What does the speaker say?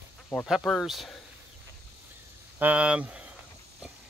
More peppers.